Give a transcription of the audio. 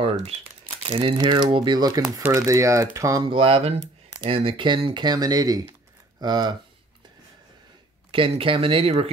Cards. And in here we'll be looking for the Tom Glavine and the Ken Caminiti. Ken Caminiti, rookie.